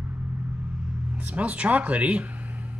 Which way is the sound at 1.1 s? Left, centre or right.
Right.